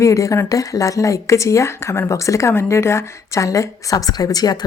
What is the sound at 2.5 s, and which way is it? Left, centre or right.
A woman's voice, left.